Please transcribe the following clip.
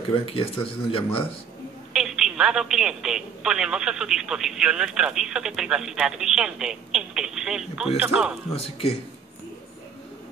Que vean que ya está haciendo llamadas. Estimado cliente, ponemos a su disposición nuestro aviso de privacidad vigente en telcel.com. Pues ya está. Así que.